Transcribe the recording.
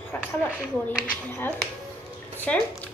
That's how much water you should have. So.